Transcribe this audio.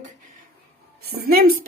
З ним.